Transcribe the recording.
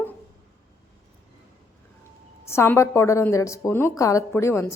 Sambar powder 1-2 spoon, ಖಾರದ ಪುಡಿ 1.